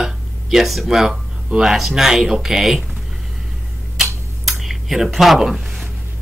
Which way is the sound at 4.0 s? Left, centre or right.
Centre.